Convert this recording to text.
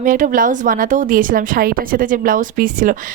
আমি একটা ব্লাউজ বানাতেও দিয়েছিলাম, শাড়িটার সাথে যে ব্লাউজ পিস ছিল।